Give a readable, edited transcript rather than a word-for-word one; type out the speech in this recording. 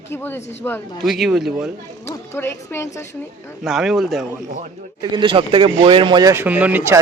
কি বলেছিস বল? তুই কি বললি বল? তোর এক্সপিরিয়েন্সটা শুনি। না, আমি বলতে পারবো না। তো কিন্তু সব থেকে বইয়ের মজা সুন্দর নিচ্ছে।